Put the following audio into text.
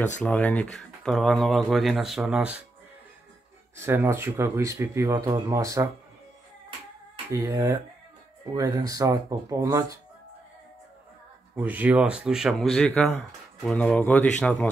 Славеник, прва Нова година со нас. Се начука, го испи пивото од маса. И е у 1 сат по полноќ. Ужива, слуша музика во новогодишна атмосфера.